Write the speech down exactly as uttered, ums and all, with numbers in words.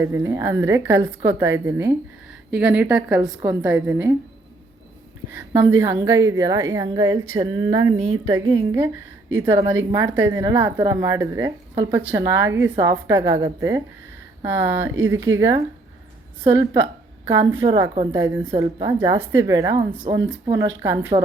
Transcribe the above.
ಇದ್ದೀನಿ, ಅಂದರೆ ಕಲಿಸ್ಕೊತಾ ಇದ್ದೀನಿ. ಈಗ ನೀಟಾಗಿ ಕಲಿಸ್ಕೊತಾ ಇದ್ದೀನಿ. ನಮ್ಮದು ಈ ಅಂಗೈ ಇದೆಯಲ್ಲ, ಈ ಅಂಗೈಯಲ್ಲಿ ಚೆನ್ನಾಗಿ ನೀಟಾಗಿ ಹಿಂಗೆ ಈ ಥರ ನಾನೀಗ ಮಾಡ್ತಾಯಿದ್ದೀನಲ್ಲ ಆ ಥರ ಮಾಡಿದರೆ ಸ್ವಲ್ಪ ಚೆನ್ನಾಗಿ ಸಾಫ್ಟಾಗಿ ಆಗುತ್ತೆ. ಇದಕ್ಕೀಗ ಸ್ವಲ್ಪ ಕಾರ್ನ್ಫ್ಲೋರ್ ಹಾಕ್ಕೊತಾ ಇದ್ದೀನಿ, ಸ್ವಲ್ಪ ಜಾಸ್ತಿ ಬೇಡ, ಒಂದು ಒಂದು ಸ್ಪೂನಷ್ಟು ಕಾರ್ನ್ಫ್ಲೋರ್.